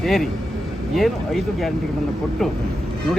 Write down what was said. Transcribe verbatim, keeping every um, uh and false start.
ಸೇರಿ ಏನು ಐದು ಗ್ಯಾರಂಟಿಗಳನ್ನು ಕೊಟ್ಟು.